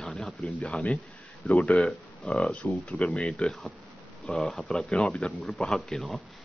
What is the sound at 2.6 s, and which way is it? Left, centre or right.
Speech, left.